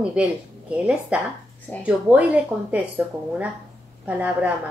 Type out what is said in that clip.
Nivel que él está, yo voy y le contesto con una palabra.